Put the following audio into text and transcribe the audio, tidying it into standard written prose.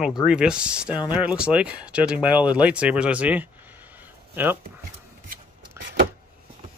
Grievous down there, it looks like, judging by all the lightsabers I see. Yep.